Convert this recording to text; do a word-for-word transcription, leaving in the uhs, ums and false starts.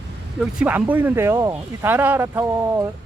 여기 지금 안 보이는데요. 이 다라하라 타워.